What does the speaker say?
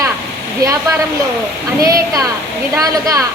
వ్యాపారంలో అనేక విధాలుగా.